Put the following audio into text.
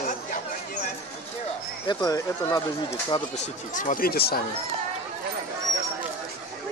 Это надо видеть, надо посетить. Смотрите сами.